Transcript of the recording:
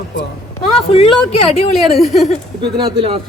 ആ, full okay, അടിപൊളിയാണ്. ഇപ്പൊ ഇതിനകത്ത് ലാസ്റ്റ്.